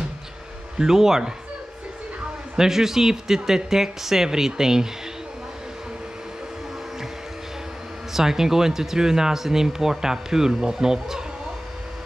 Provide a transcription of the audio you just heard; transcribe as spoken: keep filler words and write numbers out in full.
Lord. Let's just see if it detects everything. So I can go into TrueNAS and import that pool, whatnot.